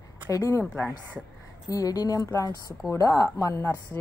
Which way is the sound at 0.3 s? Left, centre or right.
Left.